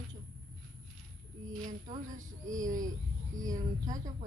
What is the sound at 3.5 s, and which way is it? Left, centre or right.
Speech, centre.